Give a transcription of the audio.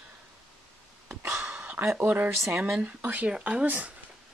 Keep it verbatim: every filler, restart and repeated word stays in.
I ordered salmon. Oh, here, I was...